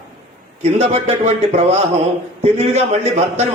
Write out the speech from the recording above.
కింద పడ్డటువంటి ప్రవాహం తెలివిగా మళ్ళీ భర్తని.